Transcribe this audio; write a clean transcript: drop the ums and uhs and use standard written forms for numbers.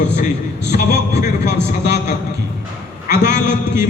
করছি সবক ফেরফার সাদাকাত কি, আদালত কি।